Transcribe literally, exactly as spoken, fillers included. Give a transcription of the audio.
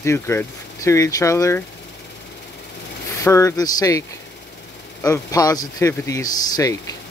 Do good to each other for the sake of positivity's sake.